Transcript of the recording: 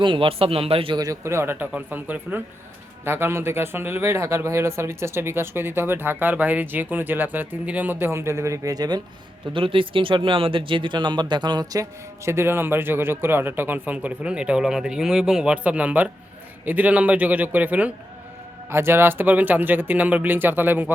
এবং হোয়াটসঅ্যাপ নাম্বারে যোগাযোগ করে অর্ডারটা কনফার্ম করে ফেলুন। ঢাকার মধ্যে cash on delivery, ঢাকার বাইরে সার্ভিস চার্জটা বিকাশ করে দিতে হবে। ঢাকার বাইরে যে কোনো জেলায় আপনারা 3 দিনের মধ্যে হোম ডেলিভারি পেয়ে যাবেন। তো দ্রুত স্ক্রিনশট নিয়ে আমাদের যে দুটো নাম্বার দেখানো হচ্ছে সে দুটো নাম্বারে যোগাযোগ করে অর্ডারটা কনফার্ম করে ফেলুন। এটা হলো আমাদের ইমো এবং হোয়াটসঅ্যাপ নাম্বার, এই দুটো নাম্বারে যোগাযোগ করে ফেলুন। আর যারা আসতে পারবেন, চাঁদনি চকের 3 নম্বর বিল্ডিং, চারতলা এবং